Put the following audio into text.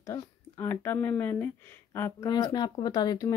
आटा में मैंने आपका इसमें आपको बता देती हूँ।